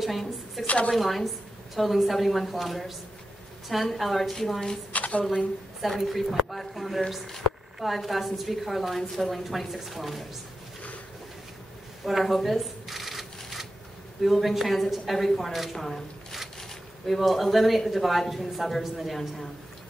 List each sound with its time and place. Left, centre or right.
0.0 s a woman's voice: centre
0.7 s a woman's voice: left
0.9 s a woman's voice: centre
4.9 s a woman's voice: left
5.8 s a woman's voice: centre
12.0 s shuffling cards: centre
14.2 s a woman's voice: centre